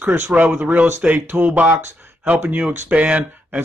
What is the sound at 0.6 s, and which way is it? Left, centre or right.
A man's voice, right.